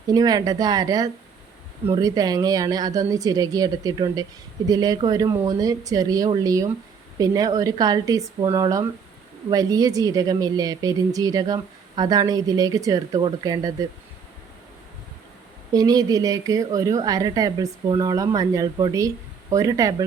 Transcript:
ഇനി വേണ്ടത് അര മുറി തേങ്ങയാണ്. അതൊന്ന് ചിരകിയെടുത്തിട്ടുണ്ട്. ഇതിലേക്ക് ഒരു 3 ചെറിയ ഉള്ളിയും പിന്നെ ഒരു 1/4 ടീസ്പൂണോളം വലിയ ജീരകമില്ലേ, പെരുംജീരകം, അതാണ് ഇതിലേക്ക് ചേർത്ത് കൊടുക്കേണ്ടത്. ഇനി ഇതിലേക്ക് ഒരു അര ടേബിൾ സ്പൂണോളം മഞ്ഞൾപ്പൊടി, 1 ടേബിൾ